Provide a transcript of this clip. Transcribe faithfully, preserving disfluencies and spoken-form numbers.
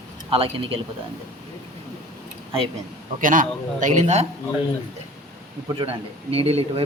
అలా కిందికి వెళ్ళిపోతుంది అంతే. అయిపోయింది. ఓకేనా? తగిలిందా? అంతే. ఇప్పుడు చూడండి, నీడిల్ ఇటువైపు.